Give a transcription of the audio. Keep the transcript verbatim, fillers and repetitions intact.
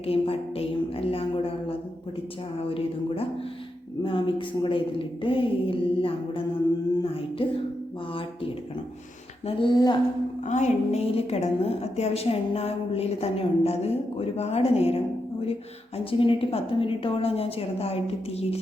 പട്ടയും എല്ലാം കൂടെ ഉള്ളത് പൊടിച്ച ആ ഒരു ഇതും കൂടെ ആ മിക്സും കൂടെ ഇതിലിട്ട് എല്ലാം കൂടെ നന്നായിട്ട് വാട്ടിയെടുക്കണം. നല്ല ആ എണ്ണയിൽ കിടന്ന് അത്യാവശ്യം എണ്ണ ഉള്ളിൽ തന്നെ ഉണ്ട്. അത് ഒരുപാട് നേരം ഒരു അഞ്ച് മിനിറ്റ് പത്ത് മിനിറ്റോളം ഞാൻ ചെറുതായിട്ട് തീ.